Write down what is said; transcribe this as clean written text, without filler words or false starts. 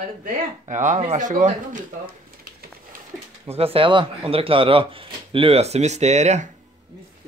Er det det? Ja, vær så god. Den kan du ta. Nå skal jeg se, da, om dere klarer å løse mysteriet.